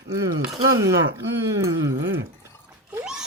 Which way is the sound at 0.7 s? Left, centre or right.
Right.